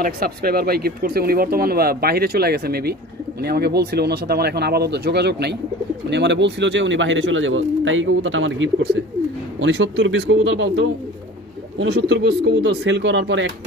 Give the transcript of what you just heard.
এক সাবস্ক্রাইবার ভাই গিফট করছে, উনি বর্তমান বাইরে চলে গেছে মেবি। উনি আমাকে বলছিল, ওনার সাথে আমার এখন আপাতত যোগাযোগ নাই, উনি আমার বলছিল যে উনি বাইরে চলে যাবো, তাই এই কবুতরটা আমার গিফট করছে। উনি 70 পিস কবুতর পালতো, 69 পিস কবুতর সেল করার পরে এক